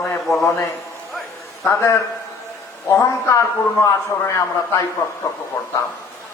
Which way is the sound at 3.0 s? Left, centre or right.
Left.